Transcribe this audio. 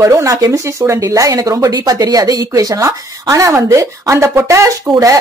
வரும். நான் chemistry student இல்ல, எனக்கு ரொம்ப டீப்பா தெரியாது ஈக்குவேஷன்லாம். ஆனா வந்து அந்த பொட்டாஷ் கூட